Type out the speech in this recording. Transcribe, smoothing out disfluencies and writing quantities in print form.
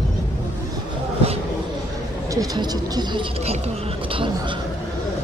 Get, ha get, get, ha get, koridorlar qurtarmır.